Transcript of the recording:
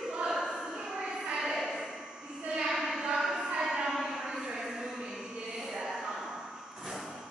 Close. Look at where his head is. He's going to have to duck his head down before he starts moving to get into that tunnel.